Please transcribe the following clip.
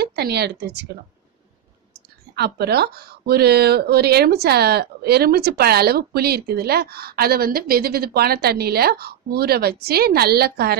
தனியாக எடுத்து வச்சுக்கணும். அப்புறம் ஒரு ஒரு எலுமிச்சை பழ அளவு புளி இருக்குதுல்ல, அதை வந்து வெது வெதுப்பான தண்ணியில் ஊற வச்சு நல்லா.